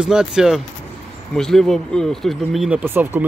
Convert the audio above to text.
Дізнатися, можливо, хтось би мені написав коментар.